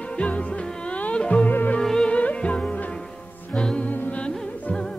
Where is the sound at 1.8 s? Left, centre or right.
Centre.